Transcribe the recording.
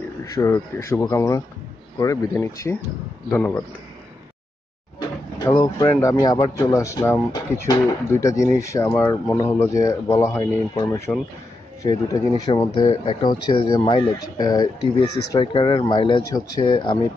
শুভকামনা করে বিদায় নিচ্ছি। ধন্যবাদ। হ্যালো ফ্রেন্ড, আমি আবার চলে আসলাম। কিছু দুইটা জিনিস আমার মনে হলো যে বলা হয়নি ইনফরমেশন। সেই দুইটা জিনিসের মধ্যে একটা হচ্ছে যে মাইলেজ, টিভিএস স্ট্রাইকারের মাইলেজ হচ্ছে আমি